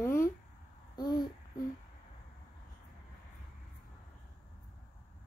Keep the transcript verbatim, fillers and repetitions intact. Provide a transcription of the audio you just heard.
Mm, mm, mm.